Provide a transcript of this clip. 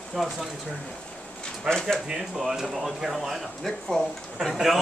John, it's not your turn yet. I kept D'Angelo out of all Carolina. Nick Folk.